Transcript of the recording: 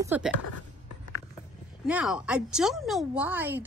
Flip it. Now, I don't know why